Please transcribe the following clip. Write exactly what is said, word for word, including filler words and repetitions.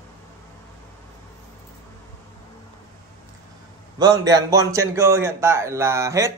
Vâng, đèn Bontrager hiện tại là hết.